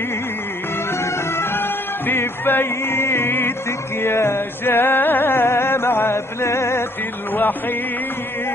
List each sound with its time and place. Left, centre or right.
0.9 s music: left
7.3 s music: left